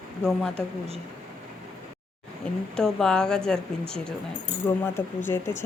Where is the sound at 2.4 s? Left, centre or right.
Centre.